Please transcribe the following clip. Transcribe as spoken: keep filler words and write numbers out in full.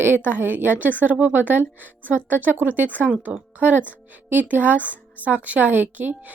येत आहे. याचे सर्व बदल स्वतःच्या कृतीत सांगतो. खरंच इतिहास साक्षी आहे की.